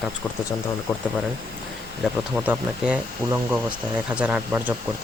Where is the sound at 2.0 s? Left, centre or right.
Centre.